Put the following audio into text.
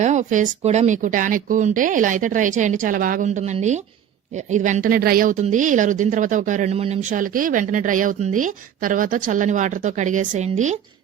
Face కూడా మీకు tan ఎక్కువ ఉంటే ఇలా అయితే ట్రై చేయండి, చాలా బాగుంటుందండి. ఇది వెంటనే డ్రై అవుతుంది. ఇలా రుద్దిన తర్వాత ఒక 2-3 నిమిషాలకి వెంటనే డ్రై అవుతుంది. తర్వాత చల్లని వాటర్తో కడిగేసేయండి.